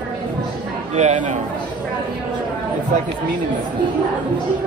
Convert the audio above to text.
Yeah, I know. It's like it's meaningless.